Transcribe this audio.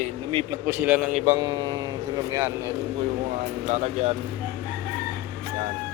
Lumipat po sila ng ibang sinurnian. Ito po yung mga lalagyan. Yan.